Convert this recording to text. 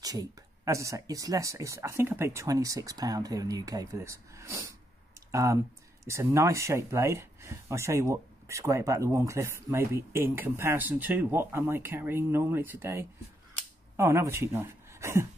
Cheap. As I say, it's less. I think I paid £26 here in the UK for this. It's a nice shaped blade. I'll show you what's great about the Wharncliffe, maybe in comparison to what am I carrying normally today. Oh, another cheap knife.